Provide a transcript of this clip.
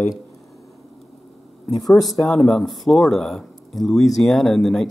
They first found them out in Florida, in Louisiana in the